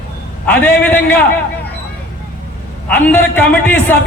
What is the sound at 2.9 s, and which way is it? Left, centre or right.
Speech, centre.